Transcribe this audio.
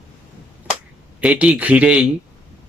এটি ঘিরেই।